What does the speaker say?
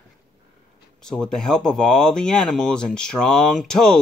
So with the help of all the animals and strong Toad,